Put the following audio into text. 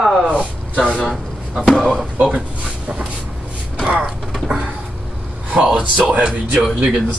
Sorry, sorry. Open. Oh, it's so heavy, Joey. Look at this.